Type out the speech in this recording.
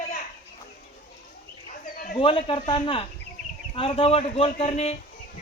गोल करताना अर्धवट गोल करणे.